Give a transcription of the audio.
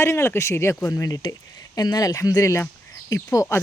കാര്യങ്ങളൊക്കെ ശരിയാക്കുവാൻ വേണ്ടിയിട്ട്. എന്നാൽ അൽഹംദുലില്ലാ ഇപ്പോൾ.